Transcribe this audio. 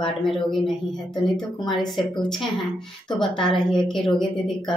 Ward में रोगी नहीं है। तो नीतू कुमारी से पूछे हैं तो बता रही है कि रोगी दीदी।